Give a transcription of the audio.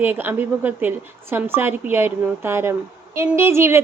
അഭിമുഖത്തിൽ സംസാരിക്കുകയായിരുന്നു താരം. എന്റെ ജീവിതത്തിൽ.